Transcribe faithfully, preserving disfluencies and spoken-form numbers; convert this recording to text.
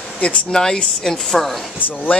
It's nice and firm. It's a